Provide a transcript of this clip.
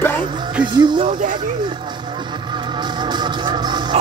Bang, cause you know that is.